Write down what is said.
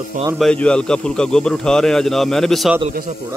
इरफान भाई जो हल्का फुल्का गोबर उठा रहे हैं जनाब, मैंने भी साथ हल्का सा फोड़ा।